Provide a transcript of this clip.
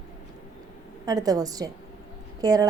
അടുത്ത ക്വസ്റ്റ്യൻ, കേരള.